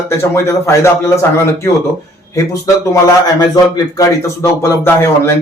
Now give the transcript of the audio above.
त्याच्यामुळे त्याचा फायदा आपल्याला चांगला नक्की होतो. हे पुस्तक तुम्हाला अमेझॉन, फ्लिपकार्ट इथं सुद्धा उपलब्ध आहे ऑनलाईन.